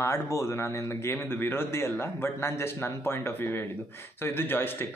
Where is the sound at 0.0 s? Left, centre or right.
Left.